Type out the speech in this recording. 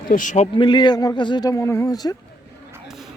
তো সব মিলিয়ে আমার কাছে এটা মনে হয়েছে।